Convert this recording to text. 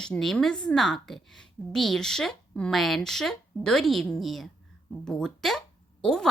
Ними знаки більше, менше, дорівнює. Будьте уважні!